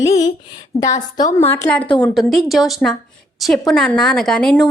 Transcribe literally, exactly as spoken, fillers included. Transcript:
దాస్తో మాట్లాడుతూ ఉంటుంది జ్యోత్స్న. చెప్పు నాన్న అనగానే నువ్వు.